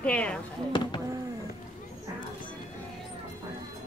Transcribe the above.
Yeah.